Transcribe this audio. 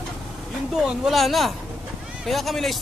Yun doon, wala na. Kaya kami na.